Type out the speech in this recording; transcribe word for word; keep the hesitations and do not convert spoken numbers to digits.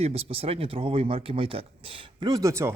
Безпосередньо торгової марки Майтек. Плюс до цього.